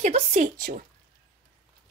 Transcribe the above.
Aqui do sítio.